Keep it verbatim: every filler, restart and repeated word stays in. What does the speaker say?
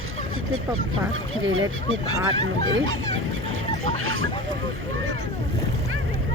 तिथे पप्पा गेलेत खूप आतमध्ये.